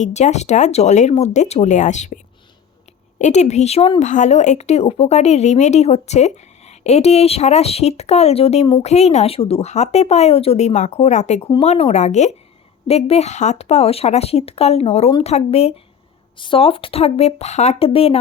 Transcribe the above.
নির্যাসটা জলের মধ্যে চলে আসবে। এটি ভীষণ ভালো একটি উপকারী রেমেডি হচ্ছে। এটি এই সারা শীতকাল যদি মুখেই না শুধু হাতে পায়েও যদি মাখো রাতে ঘুমানোর আগে, দেখবে হাত পাও সারা শীতকাল নরম থাকবে, সফট থাকবে, ফাটবে না।